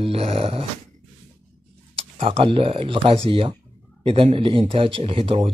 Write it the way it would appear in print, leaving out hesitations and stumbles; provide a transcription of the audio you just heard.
الطاقة الغازية إذن لإنتاج الهيدروجين.